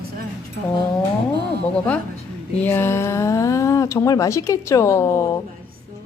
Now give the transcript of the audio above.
먹어봐. 이야, 정말 맛있겠죠?